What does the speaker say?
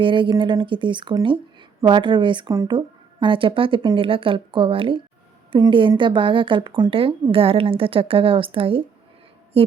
వేరే గిన్నెలోనికి తీసుకొని వాటర్ వేసుకుంటూ మన చపాతీ పిండిలా కలుపుకోవాలి. పిండి ఎంత బాగా కలుపుకుంటే గారెలు అంత చక్కగా వస్తాయి. ఈ